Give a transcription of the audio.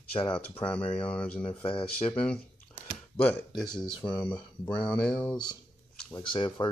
Shout out to Primary Arms and their fast shipping. But this is from Brownells. Like I said,